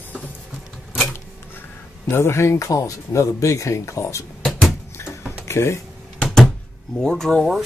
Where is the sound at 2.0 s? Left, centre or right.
Left.